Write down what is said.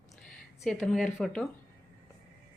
సీతమ్మ గారి ఫోటో.